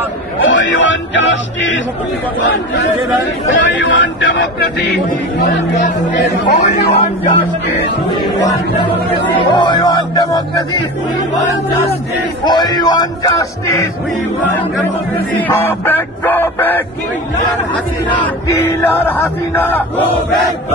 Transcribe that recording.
We want justice. We want democracy. We want justice. We want democracy. We want justice. We want justice. Go back, go back. Killer Hasina. Go back.